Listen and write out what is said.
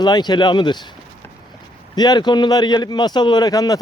Allah'ın kelamıdır. Diğer konular gelip masal olarak anlatan.